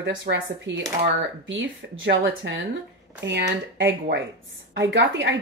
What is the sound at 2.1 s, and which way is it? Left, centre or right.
Speech, right.